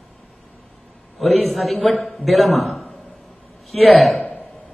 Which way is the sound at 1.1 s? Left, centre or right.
Centre.